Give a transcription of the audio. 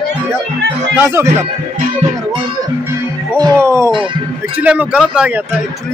कहाँ से हो खेत आप? Oh, actually हम लोग गलत आ गया था। Actually.